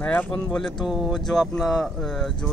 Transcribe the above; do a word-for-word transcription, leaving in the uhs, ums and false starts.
नयापन बोले तो जो अपना जो।